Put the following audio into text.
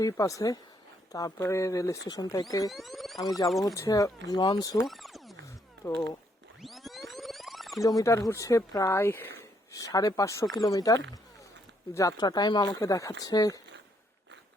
Trip আছে। তারপরে rail station থেকে আমি যাব হচ্ছে জোয়ানসু। তো কিলোমিটার হচ্ছে প্রায় 550 কিলোমিটার। যাত্রা টাইম আমাকে দেখাচ্ছে।